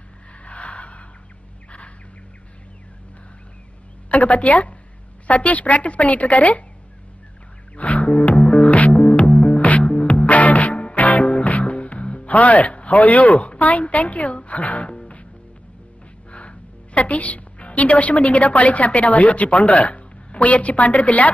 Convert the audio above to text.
அங்க பாத்தியா, சதீஷ் பிராக்டிஸ் பண்ணிட்டு இருக்காரு. Hi, how are you? Fine, thank you. Satish, இந்த வருஷமும் நீங்க தான் காலேஜ் சாம்பியனா. முயற்சி பண்றேன். முயற்சி பண்றது இல்ல.